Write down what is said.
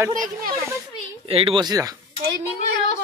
ଏଇଠି ବସିଯା।